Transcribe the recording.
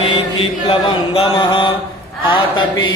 प्लवङ्गमः आतपी।